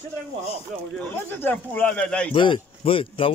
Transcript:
Ce dracu, mă? Bă, să te pula mea de aici. Băi, băi, dar.